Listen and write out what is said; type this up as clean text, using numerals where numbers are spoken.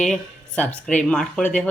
Subscribe ಮಾಡ್ಕೊಳ್ಳದೆ.